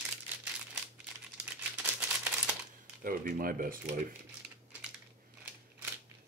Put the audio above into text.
That would be my best life.